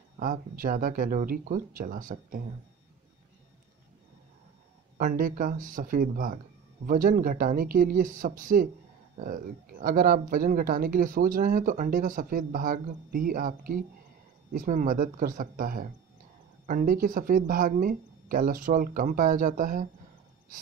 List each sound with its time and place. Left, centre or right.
0.2 s speech: right
4.9 s speech: right